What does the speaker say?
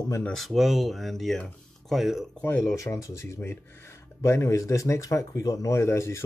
As well, and yeah, quite a lot of transfers he's made. But anyways, this next pack we got Neuer, as you saw.